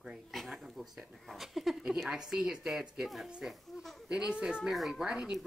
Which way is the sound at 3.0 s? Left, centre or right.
Centre.